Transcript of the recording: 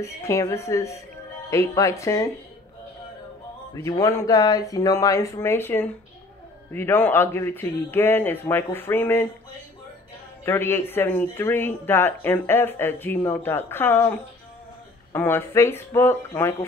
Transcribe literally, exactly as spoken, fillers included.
Canvases, eight by ten. If you want them, guys, you know my information. If you don't, I'll give it to you again. It's Michael Freeman, thirty-eight seventy-three dot M F at gmail dot com. I'm on Facebook, Michael.